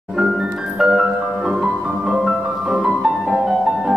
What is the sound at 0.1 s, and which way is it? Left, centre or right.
Music, centre.